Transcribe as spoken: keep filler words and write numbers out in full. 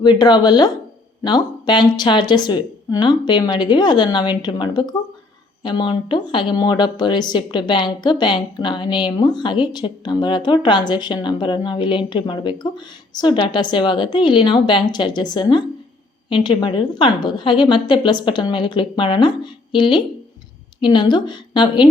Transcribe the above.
Withdrawal ನಾವು bank ಚಾರ್ಜಸ್ನ pay ಮಾಡಿದ್ದೀವಿ, ಅದನ್ನು ನಾವು ಎಂಟ್ರಿ ಮಾಡಬೇಕು. ಅಮೌಂಟು, ಹಾಗೆ mode of receipt bank, ಬ್ಯಾಂಕ್ನ ನೇಮು, ಹಾಗೆ ಚೆಕ್ ನಂಬರ್ ಅಥವಾ ಟ್ರಾನ್ಸಾಕ್ಷನ್ ನಂಬರನ್ನು ನಾವು ಇಲ್ಲಿ ಎಂಟ್ರಿ ಮಾಡಬೇಕು. So data save ಆಗುತ್ತೆ. ಇಲ್ಲಿ ನಾವು ಬ್ಯಾಂಕ್ ಚಾರ್ಜಸನ್ನು ಎಂಟ್ರಿ ಮಾಡಿರೋದು ಕಾಣ್ಬೋದು. ಹಾಗೆ ಮತ್ತೆ ಪ್ಲಸ್ ಬಟನ್ ಮೇಲೆ ಕ್ಲಿಕ್ ಮಾಡೋಣ. ಇಲ್ಲಿ ಇನ್ನೊಂದು ನಾವು.